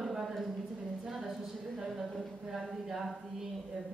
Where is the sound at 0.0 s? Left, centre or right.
Centre.